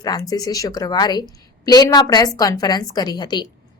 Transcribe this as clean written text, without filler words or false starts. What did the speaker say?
ફ્રાન્સિસે શુક્રવારે પ્લેનમાં press conference કરી હતી.